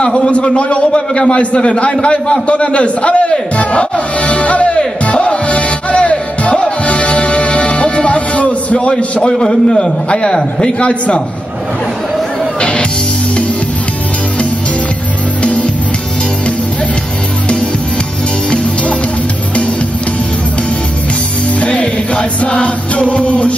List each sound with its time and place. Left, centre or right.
0.0 s a man's voice: left
6.9 s music: left
9.4 s a man's voice: centre
12.5 s music: left
18.5 s music: left
21.5 s music: left